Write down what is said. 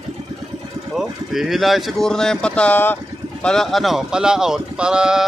Oh, hihilahin siguro na yung palaot para.